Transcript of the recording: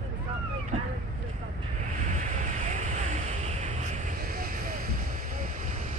Salt Lake Island.